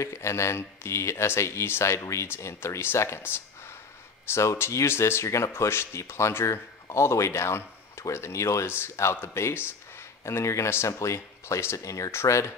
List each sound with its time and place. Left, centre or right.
0.0 s speech: left
12.1 s speech: left